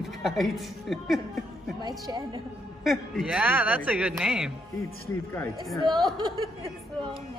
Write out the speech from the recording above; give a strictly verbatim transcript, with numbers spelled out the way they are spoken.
Kite. My channel. Yeah, that's a good name. Eat, sleep, kite. Yeah. Slow, slow.